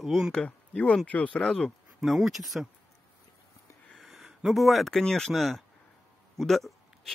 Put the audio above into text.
Лунка. И он что, сразу научится. Но бывает, конечно,